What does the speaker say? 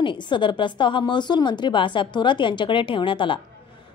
सदर प्रस्ताव हा महसूल मंत्री बाळासाहेब थोरात यांच्याकडे ठेवण्यात आला.